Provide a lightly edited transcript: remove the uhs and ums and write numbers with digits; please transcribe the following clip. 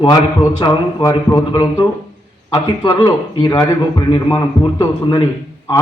వారి ప్రోత్సాహం, వారి ప్రోద్బలంతో అతి త్వరలో ఈ రాజగోపుర నిర్మాణం పూర్తవుతుందని.